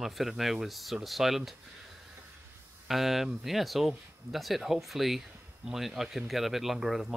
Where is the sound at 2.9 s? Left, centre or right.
Centre.